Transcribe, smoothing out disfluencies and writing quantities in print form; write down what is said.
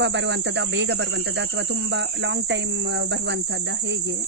ಬರುವಂತದ್ದ, ಬೇಗ ಬರುವಂತದ್ದು ಅಥವಾ ತುಂಬಾ ಲಾಂಗ್ ಟೈಮ್ ಬರುವಂತದ್ದ, ಹೇಗೆ?